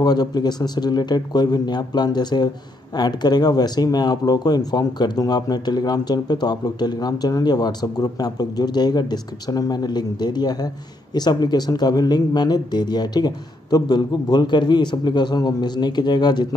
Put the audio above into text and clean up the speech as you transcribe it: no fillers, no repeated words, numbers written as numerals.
होगा जो एप्लीकेशन से रिलेटेड कोई भी नया प्लान जैसे ऐड करेगा वैसे ही मैं आप लोगों को इन्फॉर्म कर दूंगा अपने टेलीग्राम चैनल पे। तो आप लोग टेलीग्राम चैनल या व्हाट्सअप ग्रुप में आप लोग जुड़ जाइएगा, डिस्क्रिप्शन में मैंने लिंक दे दिया है, इस एप्लीकेशन का भी लिंक मैंने दे दिया है, ठीक है। तो बिल्कुल भूल कर भी इस एप्लीकेशन को मिस नहीं कीजिएगा। जितना।